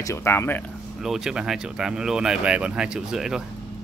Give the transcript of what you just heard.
2,8 triệu đấy. Lô trước là 2,8 triệu, lô này về còn 2,5 triệu thôi.